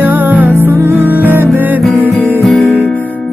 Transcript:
सुन ले मेरी।